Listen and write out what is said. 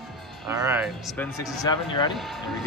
All right, spin 67, you ready? Here we